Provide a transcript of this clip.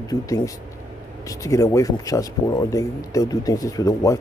Do things just to get away from child support, or they'll do things just for the wife.